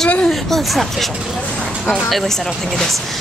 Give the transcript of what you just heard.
Well, it's not official. Well, at least I don't think it is.